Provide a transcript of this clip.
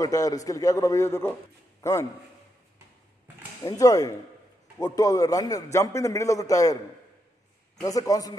Tyre. इसके लिए क्या करो अभी, ये देखो, come on, enjoy. वो run, jump in the middle of the tyre. That's a concentration.